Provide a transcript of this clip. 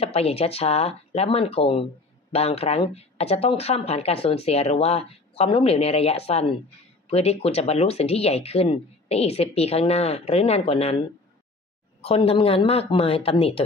จะไปอย่างช้าๆและมั่นคง บางครั้งอาจจะต้องข้ามผ่านการสูญเสียหรือว่าความล้มเหลวในระยะสั้น เพื่อที่คุณจะบรรลุสิ่งที่ใหญ่ขึ้นในอีก10 ปีข้างหน้าหรือนานกว่านั้น คนทำงานมากมายตำหนิตัว